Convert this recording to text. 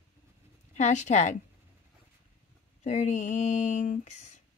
Hashtag 30 inks.